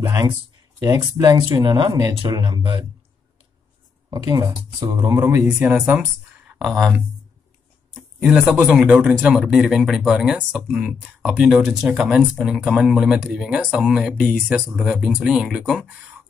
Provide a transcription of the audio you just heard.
Belongs, x belongs to என்னன்னா natural number. ஓகேங்களா? So ரொம்ப ரொம்ப ஈஸியான சம்ஸ். இதில் சப்போஸ் உங்களுக்கு டவுட் இருந்துச்சுன்னா மறுபடியும் ரிவைண்ட் பண்ணி பாருங்க. அப்பயும் டவுட் இருந்துச்சுன்னா கமெண்ட்ஸ் பண்ணுங்க, கமெண்ட் மூலியமாக தெரிவிங்க. சம் எப்படி ஈஸியாக சொல்கிறது அப்படின்னு சொல்லி எங்களுக்கும்.